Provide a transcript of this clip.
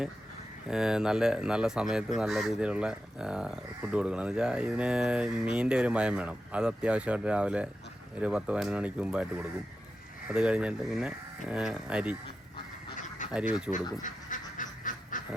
നല്ല നല്ല സമയത്ത് നല്ല രീതിയിലുള്ള ഫുഡ് കൊടുക്കണം. എന്ന് വെച്ചാൽ ഇതിന് മീനിന്റെ ഒരു മയം വേണം. അത് അത്യാവശ്യമായിട്ട് രാവിലെ ഒരു 10-11 മണിക്ക് മുമ്പായിട്ട് കൊടുക്കും. അത് കഴിഞ്ഞിട്ട് പിന്നെ അരി വെച്ച് കൊടുക്കും.